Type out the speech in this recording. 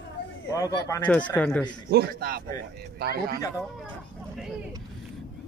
Pokok panen. Jos gandos. Bodi toh.